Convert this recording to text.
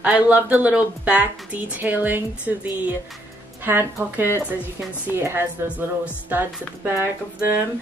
I love the little back detailing to the pant pockets. As you can see, it has those little studs at the back of them.